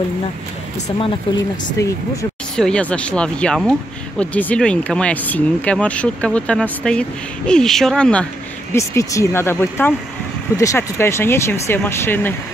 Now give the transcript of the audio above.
Больно. И сама на колінах стоїть. Боже. Все, я зашла в яму. Вот где зелененькая моя синенькая маршрутка, вот она стоит. И еще рано, без 5 надо быть там. Дышать тут, конечно, нечем, все машины.